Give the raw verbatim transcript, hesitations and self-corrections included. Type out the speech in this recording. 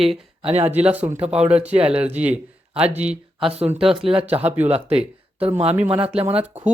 आणि आजीला सुंठ पावडरची ॲलर्जी आहे. आजी हा सुंठ असलेला चहा पिऊ लागते, तर मामी मनातल्या मनात खूप.